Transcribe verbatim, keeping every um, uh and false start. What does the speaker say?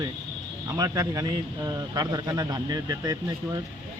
आम्हाला त्या ठिकाणी अ, कार्डधारकांना धान्य देता येत नाही किंवा.